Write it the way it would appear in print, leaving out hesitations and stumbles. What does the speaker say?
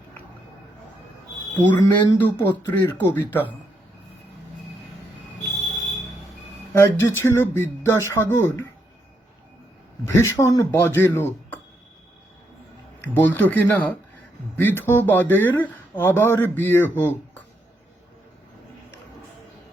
পূর্ণেন্দু পত্রের কবিতা। এক যে ছিল বিদ্যাসাগর, ভীষণ বাজে লোক, বলতো কিনা বিধবাদের আবার বিয়ে হোক।